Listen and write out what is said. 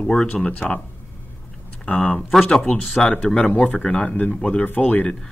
Words on the top. First off, we'll decide if they're metamorphic or not, and then whether they're foliated.